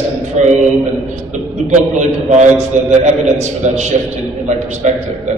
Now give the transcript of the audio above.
And probe, and the book really provides the evidence for that shift in my perspective, that